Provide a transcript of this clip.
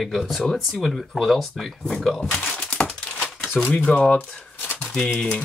Good. So let's see what else do we got. So we got the